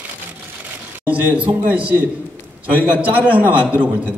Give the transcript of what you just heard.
이제 송가인 씨, 저희가 짤을 하나 만들어 볼 텐데.